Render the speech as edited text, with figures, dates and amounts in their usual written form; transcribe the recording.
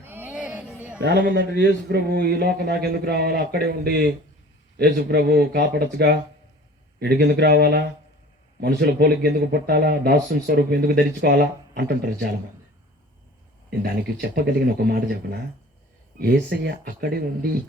చాలా మంది అంటారు, యేసు ప్రభు ఈ లోకం నాకు ఎందుకు రావాలా, అక్కడే ఉండి యేసు ప్రభు కాపాడచ్చుగా, ఇడికి ఎందుకు రావాలా, మనుషుల పోలికి ఎందుకు పుట్టాలా, దాసుని స్వరూపం ఎందుకు ధరించుకోవాలా అంటుంటారు చాలామంది. నేను దానికి చెప్పగలిగిన ఒక మాట చెప్పనా? యేసయ్య అక్కడే ఉండి.